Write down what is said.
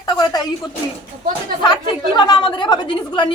একটা করে তাই করছি, ছাড়ছি। কিভাবে আমাদের এভাবে জিনিসগুলো।